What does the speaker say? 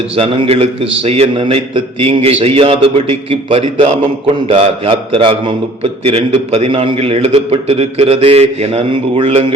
ஜனங்களுக்கு செய்ய நினைத்த தீங்கை செய்யாதபடிக்கு பரிதாபம் கொண்டார். யாத்திராகமம் 32:14 எழுதப்பட்டிருக்கிறதே. என் அன்பு உள்ளங்கள்.